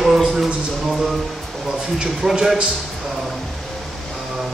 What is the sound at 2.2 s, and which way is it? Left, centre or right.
Speech, centre.